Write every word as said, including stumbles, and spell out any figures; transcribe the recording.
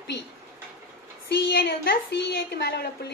B. சிஏன்னு இருந்தால் சிஏக்கு மேலே உள்ள புள்ளி.